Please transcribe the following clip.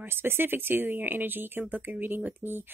Specific to your energy, you can book a reading with me.